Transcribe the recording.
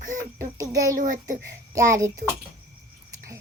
ઘર તૂટી ગયેલું હતું ત્યારે તો.